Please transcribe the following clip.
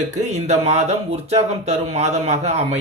இந்த மாதம் உற்சாகம் தரும் மாதமாக அமையும்.